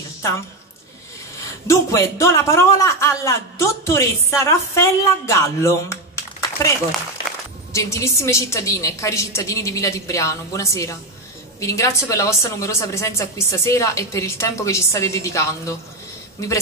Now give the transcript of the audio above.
Dunque, do la parola alla dottoressa Raffaella Gallo. Prego. Gentilissime cittadine e cari cittadini di Villa di Briano, buonasera. Vi ringrazio per la vostra numerosa presenza qui stasera e per il tempo che ci state dedicando. Mi